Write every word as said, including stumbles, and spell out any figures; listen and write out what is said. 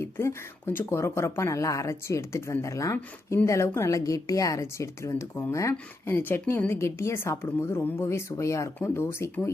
கொஞ்சம் கொர கொரப்பாக நல்லா அரைச்சி எடுத்துகிட்டு வந்துடலாம். இந்த அளவுக்கு நல்லா கெட்டியாக அரைச்சி எடுத்துகிட்டு வந்துக்கோங்க. இந்த சட்னி வந்து கெட்டியாக சாப்பிடும்போது ரொம்பவே சுவையாக இருக்கும். தோசைக்கும்.